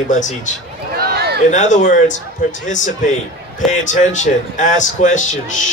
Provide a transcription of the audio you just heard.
Bucks each. In other words, participate, pay attention, ask questions.